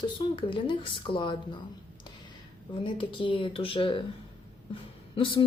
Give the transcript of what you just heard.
Стосунки для них складно. Вони такі дуже, ну, сумні.